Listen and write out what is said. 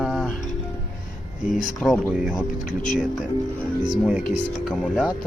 І спробую його підключити. Візьму якийсь акумулятор.